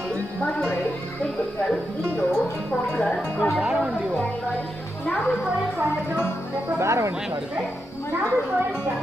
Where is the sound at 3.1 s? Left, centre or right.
Centre.